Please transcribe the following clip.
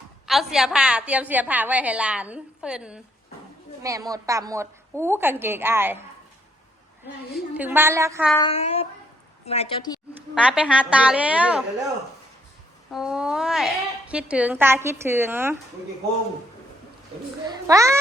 เอาเสียผ้าเตรียมเสียผ้าไว้ให้หลานเพิ่น แม่หมดป่าหมดอู้กางเกงอาย ถึงบ้านแล้วครับ มาเจ้าที่ไปหาตาแล้ว เร็ว โอ้ยคิดถึงตาคิดถึง มึงจะโค้ง ว้า